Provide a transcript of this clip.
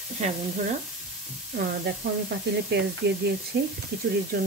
হ্যাঁ বন্ধুরা, দেখো আমি পাতিলে পেঁয়াজ দিয়ে দিয়েছি খিচুড়ির জন্য।